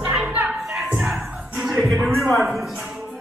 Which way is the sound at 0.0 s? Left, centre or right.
Centre.